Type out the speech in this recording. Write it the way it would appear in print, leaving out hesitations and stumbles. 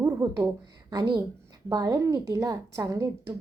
होतो आणि बाळंतिणीला चांगले.